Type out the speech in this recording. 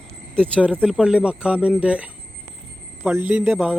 ഇത് ചുരത്തിൽ പള്ളി മക്കാമിന്റെ പള്ളീന്റെ ഭാഗം.